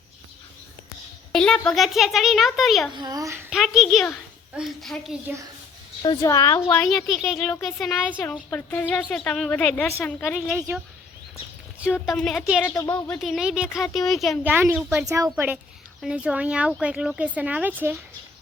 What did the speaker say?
પેલા પગથિયા ચડીને આવતો રહ્યો. હા. થાકી ગયો? થાકી ગયો. તો જો આવું અહીંયાથી કંઈક લોકેશન આવે છે ને ઉપર ધજા છે, તમે બધા દર્શન કરી લેજો. જો તમને અત્યારે તો બહુ બધી નહીં દેખાતી હોય, કેમ કે આની ઉપર જવું પડે. અને જો અહીંયા આવું કંઈક લોકેશન આવે છે.